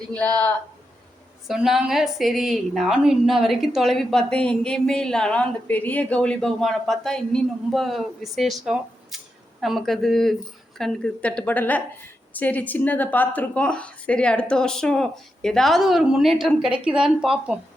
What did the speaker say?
சரிங்களா? சொன்னாங்க. சரி, நானும் இன்ன வரைக்கும் தொலைவி பார்த்தேன், எங்கேயுமே இல்லை. ஆனால் அந்த பெரிய கௌளி பகவானை பார்த்தா இன்னும் ரொம்ப விசேஷம். நமக்கு அது கண்ணுக்கு தட்டுப்படலை. சரி, சின்னதை பார்த்துருக்கோம். சரி, அடுத்த வருஷம் ஏதாவது ஒரு முன்னேற்றம் கிடைக்குதான்னு பார்ப்போம்.